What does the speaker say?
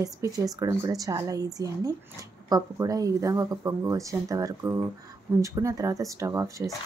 Recipe చేసుకోవడం కూడా చాలా ఈజీ అండి. పప్పు కూడా ఈ విధంగా ఒక పొంగు వచ్చేంత వరకు ఉంచుకుని ఆ తర్వాత స్టవ్ ఆఫ్ చేసుకో.